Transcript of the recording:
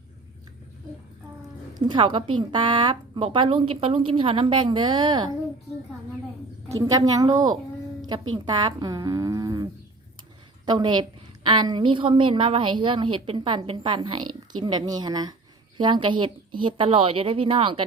กินข้าวกับปิ้งตับ บอกป้าลุงกิน ป้าลุงกินข้าวนำแบ่งเด้อ ป้าลุงกินข้าวนำแบ่ง กินกับหยังลูก กับปิ้งตับ ต้องได้ อันมีคอมเมนต์มาว่าให้เฮืองเฮ็ดเป็นปั้นเป็นปั้นให้กินแบบนี้หั้นนะ เฮืองก็เฮ็ดตลอดอยู่เด้อพี่น้อง ก็